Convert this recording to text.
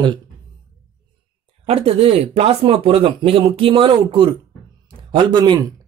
அடுத்தது பிளாஸ்மா புரதம், மிக முக்கியமான உட்கூறு அல்புமின்.